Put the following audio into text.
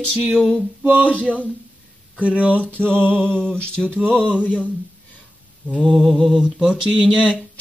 Riječju Božjom, krotošću tvojom, otpočinje.